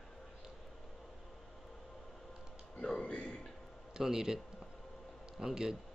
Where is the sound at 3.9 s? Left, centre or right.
Centre.